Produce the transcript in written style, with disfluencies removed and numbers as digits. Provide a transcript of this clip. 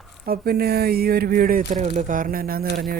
അപ്പോൾ പിന്നെ ഈ ഒരു വീഡിയോ ഇത്രയേ ഉള്ളൂ. കാരണം എന്നാന്ന് പറഞ്ഞു.